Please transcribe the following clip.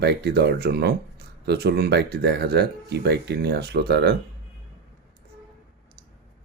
বাইকটি দেওয়ার জন্য। তো চলুন বাইকটি দেখা যাক কি বাইকটি নিয়ে আসলো তারা।